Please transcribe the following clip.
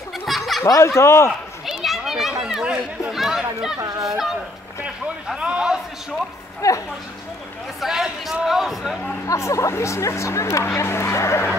Walter! Hast du rausgeschubst? Ist er endlich draußen? Achso, wie schnell schwimmen.